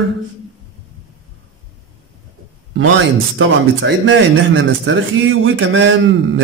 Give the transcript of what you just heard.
Minds، طبعا بتساعدنا ان إحنا نسترخي وكمان.